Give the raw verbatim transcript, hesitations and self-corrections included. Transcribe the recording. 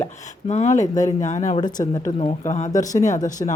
നാളെ എന്തായാലും ഞാൻ അവിടെ ചെന്നിട്ട് നോക്കണം. ആദർശിനെ ആദർശിനെ.